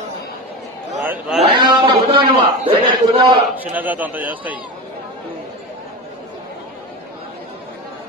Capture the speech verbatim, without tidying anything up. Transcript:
చిన్నదాత అంత చేస్తాయి.